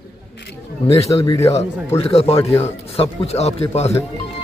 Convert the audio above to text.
National media, political पार्टियां, सब कुछ आपके पास है।